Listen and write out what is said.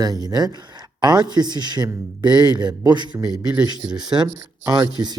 Yine A kesişim B ile boş kümeyi birleştirirsem A kesişim